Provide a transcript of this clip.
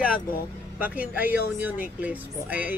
Santiago, pag ayaw niyo necklace ko, ay.